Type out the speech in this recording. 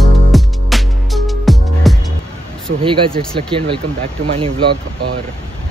So hey guys, it's Lucky and welcome back to my new vlog. और